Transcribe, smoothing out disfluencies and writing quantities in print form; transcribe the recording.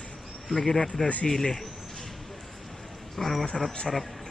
Lagyan natin ng sili. Para masarap-sarap.